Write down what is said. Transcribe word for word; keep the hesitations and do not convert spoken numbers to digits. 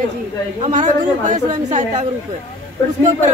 जी। हमारा ग्रुप है स्वयं सहायता ग्रुप है, उसके ऊपर।